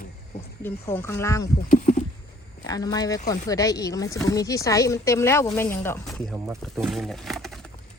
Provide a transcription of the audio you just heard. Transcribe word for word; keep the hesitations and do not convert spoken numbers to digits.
โอ้ริมคลองข้างล่างพูจะอนามัยไว้ก่อนเผื่อได้อีกมันจะบ่มีที่ไซส์มันเต็มแล้วบ่แม่นหยังดอก ที่เขามักก็ตรงนี้เนี่ย